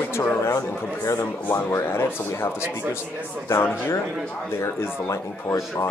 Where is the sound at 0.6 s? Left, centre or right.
Left.